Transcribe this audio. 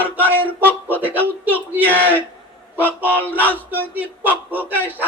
সরকারের পক্ষ থেকে উদ্যোগ নিয়ে সকল রাজনৈতিক পক্ষকে।